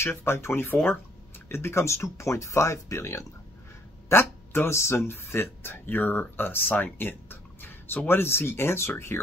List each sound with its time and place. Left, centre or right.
0.0 s speech: left
2.1 s speech: left
4.1 s speech: left